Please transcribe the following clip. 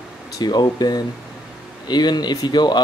to open. Even if you go